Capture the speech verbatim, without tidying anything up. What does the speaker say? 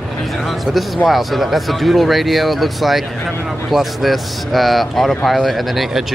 But this is wild. So that, that's a Doodle radio, it looks like, plus this uh, autopilot, and then a, a